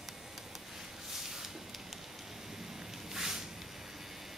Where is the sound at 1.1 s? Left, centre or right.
Centre.